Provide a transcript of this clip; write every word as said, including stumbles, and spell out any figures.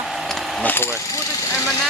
На коли? Будуть ем ен.